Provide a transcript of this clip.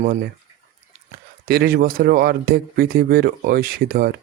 মনে। 30 বছরের অর্ধেক পৃথিবীর ঐশীধর।